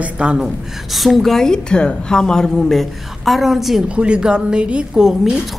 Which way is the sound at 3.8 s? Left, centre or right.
Centre.